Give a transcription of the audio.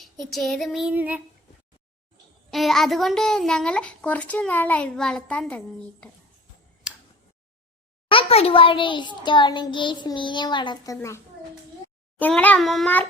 ഈ ചേരുമീനിനെ. അതുകൊണ്ട് ഞങ്ങൾ കുറച്ചു നാളായി വളർത്താൻ തുടങ്ങിയിട്ട്. ഞങ്ങൾക്ക് ഒരുപാട് ഇഷ്ടമാണ് ഗെയ്സ് മീനെ വളർത്തുന്നത്. ഞങ്ങളുടെ അമ്മമാർ.